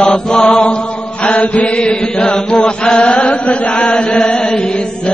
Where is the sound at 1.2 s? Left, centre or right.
Left.